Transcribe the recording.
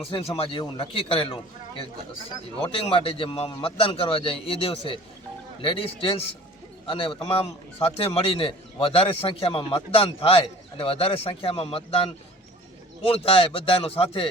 મુસ્લિમ સમાજે એવું નક્કી કરેલું કે વોટિંગ માટે જે મતદાન કરવા જાય એ દિવસે લેડીઝ, જેન્ટ્સ અને તમામ સાથે મળીને વધારે સંખ્યામાં મતદાન થાય અને વધારે સંખ્યામાં મતદાન પૂર્ણ થાય બધાનું સાથે.